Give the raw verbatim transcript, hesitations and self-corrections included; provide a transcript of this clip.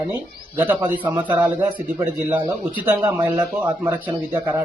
అని గత పది సంవత్సరాలుగా సిద్దిపేట జిల్లాలో ఉచితంగా మహిళలకు ఆత్మరక్షణ విద్య కరాటే.